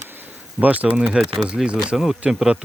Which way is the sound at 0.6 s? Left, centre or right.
Right.